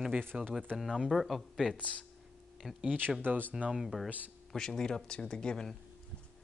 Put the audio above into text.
To be filled with the number of bits in each of those numbers which lead up to the given.